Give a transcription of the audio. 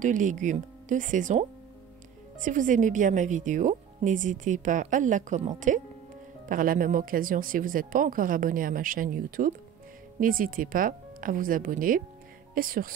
De légumes de saison. Si vous aimez bien ma vidéo, n'hésitez pas à la commenter. Par la même occasion, si vous n'êtes pas encore abonné à ma chaîne YouTube, n'hésitez pas à vous abonner. Et sur